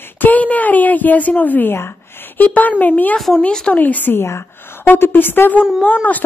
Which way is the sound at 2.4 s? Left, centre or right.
Left.